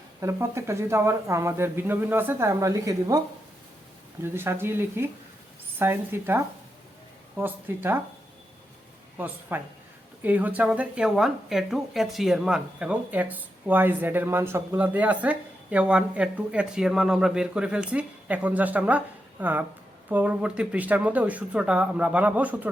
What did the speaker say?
তাহলে প্রত্যেকটা যেহেতু আবার আমাদের ভিন্ন ভিন্ন আছে, তাই আমরা লিখে দিব। যদি সাজিয়ে লিখি, sine theta, cos theta, cos phi। এই হচ্ছে আমাদের a one, a two, a three এর মান এবং x, Y, Z এর মান সবগুলা দেওয়া আছে। A one, a two, a three এর মান আমরা বের করে ফেলছি। এখন জাস্ট আমরা পরবর্তী পৃষ্ঠার মধ্যে ওই সূত্রটা আমরা বানাবো। সূত্র।